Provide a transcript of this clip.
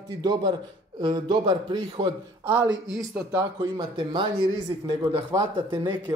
Dobar prihod, ali isto tako imate manji rizik nego da hvatate neke.